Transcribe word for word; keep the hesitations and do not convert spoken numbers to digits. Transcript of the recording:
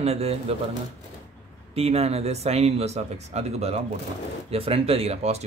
என்னது? இதை பாருங்கள். டீனா என்னது? Sine inverse of X. அதுக்கு பதிலாக போட்டுக்கலாம். இதை ஃப்ரண்ட்டில் எழுதிக்கிறேன், பாசிட்டிவ்.